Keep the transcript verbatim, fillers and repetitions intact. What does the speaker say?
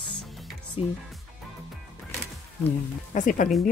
See? Yan. Kasi pag hindi